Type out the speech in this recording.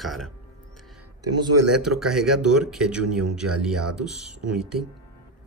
Cara. Temos o eletrocarregador, que é de união de aliados, um item.